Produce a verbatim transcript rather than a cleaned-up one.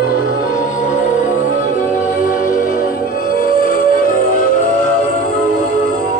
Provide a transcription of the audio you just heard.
(no speech)